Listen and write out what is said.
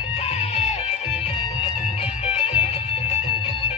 (no speech)